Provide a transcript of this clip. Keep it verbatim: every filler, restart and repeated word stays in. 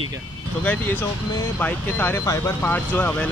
ठीक है। तो गाइस ये शॉप में बाइक के सारे फाइबर पार्ट्स जो है अवेलेबल।